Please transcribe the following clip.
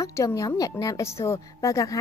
Trong nhóm nhạc nam EXO và gặt hái.